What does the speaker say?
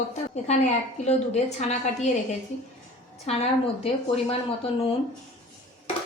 এখানে 1 কিলো দুধের ছানা কাটিয়ে রেখেছি। ছানার মধ্যে পরিমাণ মতো নুন।